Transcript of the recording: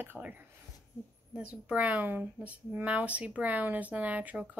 The color. This brown, this mousy brown is the natural color.